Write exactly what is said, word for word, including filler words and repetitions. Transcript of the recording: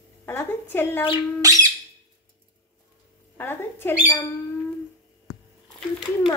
அழகு செல்லம், அழகு செல்லம், கியூட்டிமா.